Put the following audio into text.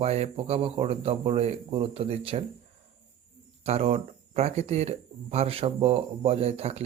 উপায়ে পোকামাকড় দমনে গুরুত্ব দিচ্ছেন, কারণ প্রাকৃতিক ভারসাম্য বজায় থাকলে।